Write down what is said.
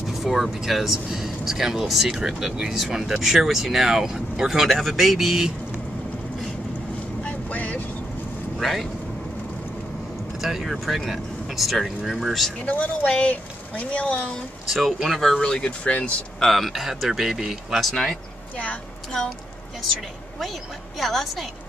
Before, because it's kind of a little secret, but we just wanted to share with you now. We're going to have a baby. I wish. Right? I thought you were pregnant. I'm starting rumors. Need a little weight. Leave me alone. So one of our really good friends had their baby last night. Yeah. No, yesterday. Wait, what? Yeah, last night.